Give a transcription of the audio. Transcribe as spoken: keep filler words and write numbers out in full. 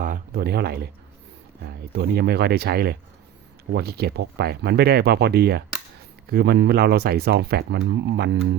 ตัวนี้เท่าไหร่เลย อ่าตัวนี้ยังไม่ค่อยได้ใช้เลย เพราะว่าขี้เกียจพกไป มันไม่ได้พอพอดีอ่ะ คือมันเวลาเราใส่ซองแฟลชมันมัน